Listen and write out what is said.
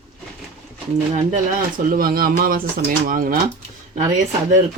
இந்த நண்டெல்லாம் சொல்லுவாங்க, அமாவாசை சமயம் வாங்கினா நிறைய சதை இருக்கும்.